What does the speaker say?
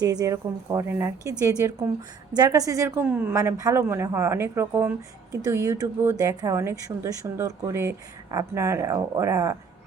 যে যেরকম করেন আর কি, যে যেরকম যার কাছে যেরকম মানে ভালো মনে হয়। অনেক রকম কিন্তু ইউটিউবেও দেখা অনেক সুন্দর সুন্দর করে আপনার ওরা।